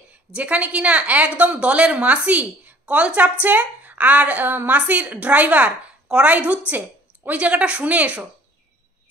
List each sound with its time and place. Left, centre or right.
0.1 s a woman's voice: right